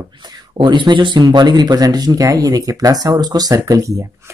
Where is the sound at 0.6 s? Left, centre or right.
Right.